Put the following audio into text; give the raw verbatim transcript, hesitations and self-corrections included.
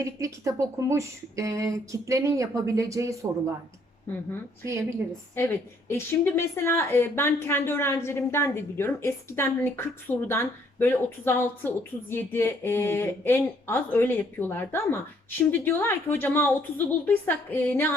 Kitap okumuş e, kitlenin yapabileceği sorular Hı hı. diyebiliriz. Evet. E, şimdi mesela e, ben kendi öğrencilerimden de biliyorum. Eskiden hani kırk sorudan böyle otuz altı, otuz yedi e, en az öyle yapıyorlardı ama şimdi diyorlar ki hocam ha otuzu bulduysak e, ne